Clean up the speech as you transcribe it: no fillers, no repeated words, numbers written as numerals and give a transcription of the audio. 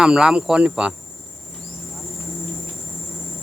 ำลำคนนี่ป่ะ